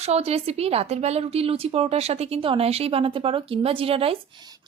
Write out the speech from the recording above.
সহজ রেসিপি, রাতের বেলা রুটি লুচি পরোটার সাথে কিন্তু অনায়াসেই বানাতে পারো, কিংবা জিরা রাইস।